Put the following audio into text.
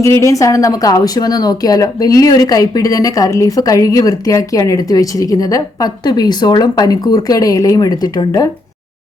Ingredients ആണ് നമുക്ക് ആവശ്യമെന്ന് നോക്കിയാലോ. വലിയൊരു കൈപ്പിടി തന്നെ കറി ലീഫ് കഴുകി വൃത്തിയാക്കിയാണ് എടുത്തു വെച്ചിരിക്കുന്നത്. 10 പീസോളം പനിക്കൂർക്കയുടെ ഇലയും എടുത്തിട്ടുണ്ട്.